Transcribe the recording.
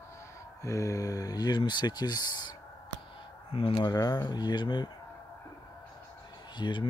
28 numara, 20.